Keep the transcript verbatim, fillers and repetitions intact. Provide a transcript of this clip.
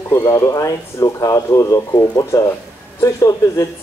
Cosado eins, Locato, Socko, Mutter. Züchter und Besitz.